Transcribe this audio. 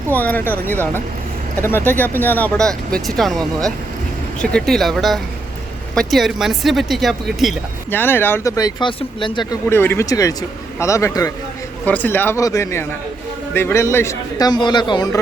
വാങ്ങാനായിട്ട് ഇറങ്ങിയതാണ്. എന്റെ മറ്റേ ക്യാപ്പ് ഞാൻ അവിടെ വെച്ചിട്ടാണ് വന്നത്. പക്ഷെ കിട്ടിയില്ല. അവിടെ പറ്റിയ ഒരു മനസ്സിന് പറ്റിയ ക്യാപ്പ് കിട്ടിയില്ല. ഞാൻ രാവിലത്തെ ബ്രേക്ക്ഫാസ്റ്റും ലഞ്ചൊക്കെ കൂടി ഒരുമിച്ച് കഴിച്ചു. അതാ ബെറ്റർ, കുറച്ച് ലാഭം അത് തന്നെയാണ്. ഇത് ഇവിടെയെല്ലാം ഇഷ്ടം പോലെ.